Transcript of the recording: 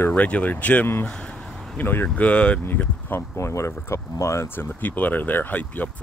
Your regular gym, you know, you're good and you get the pump going, whatever, a couple months, and the people that are there hype you up.